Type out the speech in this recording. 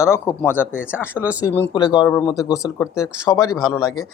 তারাও খুব মজা পেয়েছে। আসলে সুইমিং পুলে গরমের মধ্যে গোসল করতে সবারই ভালো লাগে।